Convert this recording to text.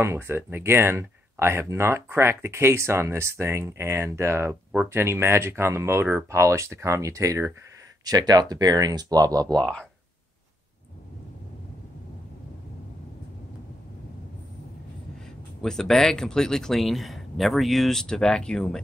With it. And again, I have not cracked the case on this thing and worked any magic on the motor, polished the commutator, checked out the bearings, blah, blah, blah. With the bag completely clean, never used to vacuum